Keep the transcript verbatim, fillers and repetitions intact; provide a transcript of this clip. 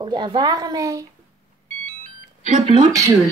Ook de ervaren mee. The Bluetooth.